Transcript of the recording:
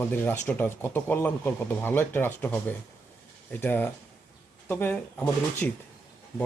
আমাদের রাষ্ট্রটা কত কল্যাণকর, কত ভালো একটা রাষ্ট্র হবে এটা। তবে আমাদের উচিত।